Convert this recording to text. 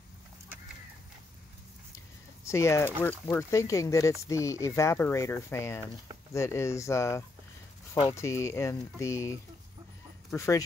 So yeah, we're thinking that it's the evaporator fan that is faulty in the refrigerator.